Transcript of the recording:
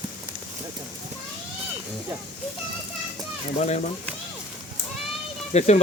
হ্যাঁ, বান, বান। দেখছেন।